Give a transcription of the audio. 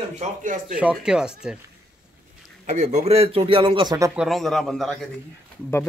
शौक के वास्ते, शौक के वास्ते। अब ये बबरे चोटियालों का सेटअप कर रहा हूँ, जरा बंदर आके देखिए।